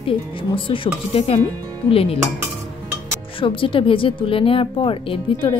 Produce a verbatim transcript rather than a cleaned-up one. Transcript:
সমস্ত সবজিটাকে আমি তুলে নিলাম। সবজিটা ভেজে তুলে নেওয়ার পর এর ভিতরে।